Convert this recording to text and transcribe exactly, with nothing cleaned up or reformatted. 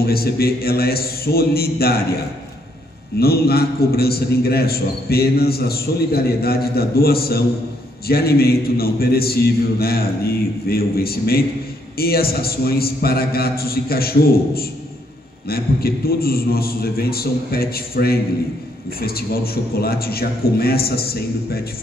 Receber, ela é solidária. Não há cobrança de ingresso, apenas a solidariedade da doação de alimento não perecível, né? Ali vê o vencimento, e as rações para gatos e cachorros, né? Porque todos os nossos eventos são pet friendly. O Festival do Chocolate já começa sendo pet.